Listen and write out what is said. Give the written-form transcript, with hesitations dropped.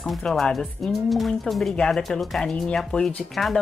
Controladas. E muito obrigada pelo carinho e apoio de cada